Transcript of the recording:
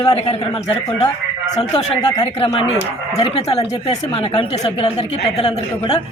వారి కార్యక్రమాలు జరగకుండా సంతోషంగా కార్యక్రమాన్ని జరిపించాలని చెప్పేసి మన కమిటీ సభ్యులందరికీ, పెద్దలందరికీ కూడా.